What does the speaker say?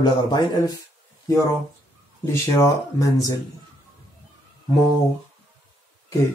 مبلغ 40,000 يورو لشراء منزل. Mortgage.